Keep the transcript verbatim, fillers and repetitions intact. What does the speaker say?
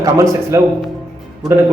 Comment செக்ஷனில் உடனுக்குடன்.